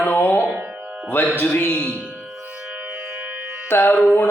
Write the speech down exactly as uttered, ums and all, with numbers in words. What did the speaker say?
Vajri. Taruna.